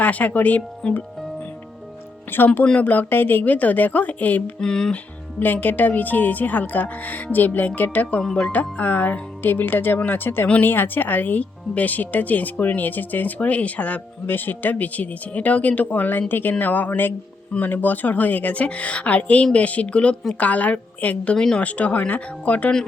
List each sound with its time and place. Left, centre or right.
0.0 s speech: left
0.8 s speech: centre
2.3 s speech: left
4.6 s speech: centre
5.4 s speech: left
8.2 s speech: centre
8.5 s speech: left
14.3 s speech: left
21.3 s speech: centre
21.6 s speech: left